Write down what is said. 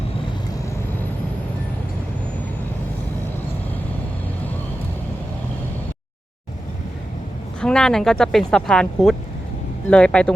ข้างหน้านั้นก็จะเป็นสะพานพุทธ เลยไปตรง